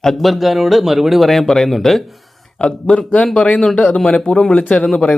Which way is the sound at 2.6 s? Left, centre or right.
Left.